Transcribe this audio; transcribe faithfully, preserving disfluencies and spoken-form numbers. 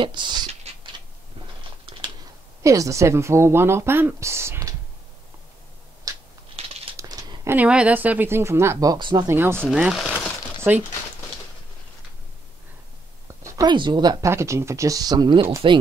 It's here's the seven four one op amps. Anyway, that's everything from that box. Nothing else in there. See? It's crazy, all that packaging for just some little thing.